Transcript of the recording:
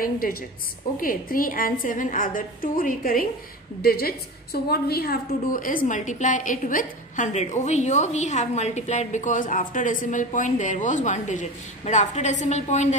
Digits. Okay, 3 and 7 are the two recurring digits. So what we have to do is multiply it with 100. Over here we have multiplied because after decimal point there was one digit, but after decimal point there